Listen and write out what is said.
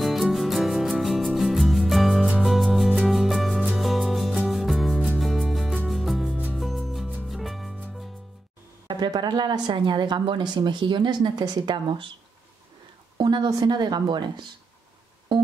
Para preparar la lasaña de gambones y mejillones necesitamos una docena de gambones, un